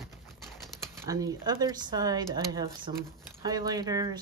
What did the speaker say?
On the other side, I have some highlighters.